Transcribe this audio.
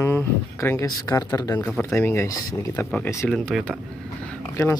Crankcase, carter, dan cover timing guys. Ini kita pakai sealant Toyota. Oke, langsung.